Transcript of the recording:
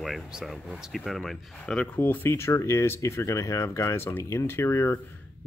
Way, so let's keep that in mind. Another cool feature is if you're going to have guys on the interior,